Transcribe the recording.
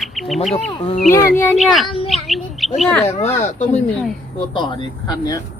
เดี๋ยวมันจะ เนี่ยเนี่ยเนี่ย เฮ้ยแสดงว่าต้องไม่มีตัวต่อดิคันเนี้ย